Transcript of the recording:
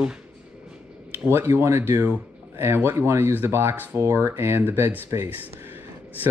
What you want to do and what you want to use the box for and the bed space.